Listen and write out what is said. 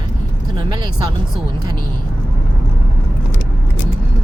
ถนนหมายเลข210ค่ะนี่